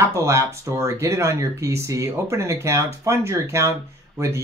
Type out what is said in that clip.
Apple App Store, get it on your PC, open an account, fund your account with